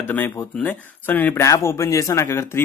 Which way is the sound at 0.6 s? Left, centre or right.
Left.